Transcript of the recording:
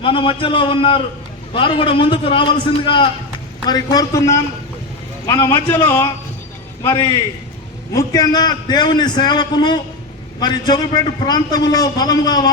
మన మధ్యలో ఉన్నారు. వారు కూడా ముందుకు రావాల్సిందిగా మరి కోరుతున్నాను. మన మధ్యలో మరి ముఖ్యంగా దేవుని సేవకులు మరి జోగిపేట ప్రాంతంలో బలంగా.